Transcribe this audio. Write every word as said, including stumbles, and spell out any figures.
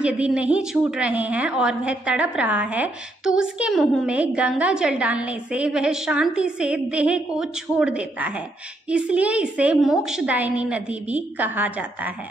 यदि नहीं छूट रहे हैं और वह तड़प रहा है तो उसके मुंह में गंगा जल डालने से वह शांति से देह को छोड़ देता है, इसलिए इसे मोक्षदायिनी नदी भी कहा जाता है।